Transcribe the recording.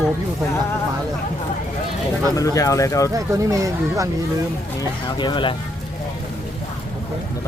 พี่ผสมหลักกฎหมายเลย ผมก็ไม่รู้จะเอาอะไรก็เอา ไอ้ตัวนี้มีอยู่ที่บ้านมีลืม นี่โอเคไม่เป็นไร